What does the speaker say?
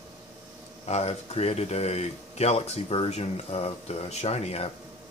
I've created a Galaxy version of the Shiny app.